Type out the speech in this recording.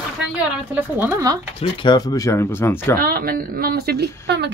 Man kan göra med telefonen, va? Tryck här för betjäning på svenska. Ja, men man måste ju blippa. Man